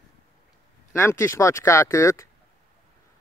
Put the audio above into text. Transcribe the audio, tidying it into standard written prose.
Nem kis macskák ők.